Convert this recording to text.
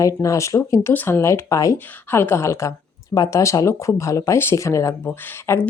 না আসলেও কিন্তু সানলাইট পাই, হালকা হালকা বাতাস আলো খুব ভালো পাই, সেখানে রাখবো। একদম।